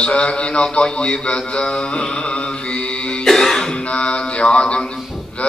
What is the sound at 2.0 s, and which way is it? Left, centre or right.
Music, left.